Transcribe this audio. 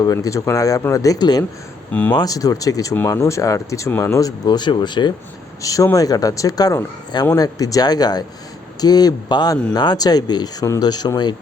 কিছুক্ষণ আগে আপনারা দেখলেন মাছ ধরছে কিছু মানুষ, আর কিছু মানুষ বসে বসে সময় কাটাচ্ছে। কারণ এমন একটি জায়গায় কে বা না চাইবে সুন্দর সময়।